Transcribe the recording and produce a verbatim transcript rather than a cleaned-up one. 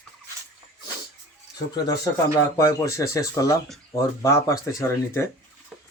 সুপ্রিয় দর্শক, আমরা পয় পরিষ্কার শেষ করলাম। ওর বাপ আসতে ছড়ে নিতে।